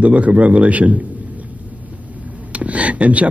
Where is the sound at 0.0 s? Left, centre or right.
Right.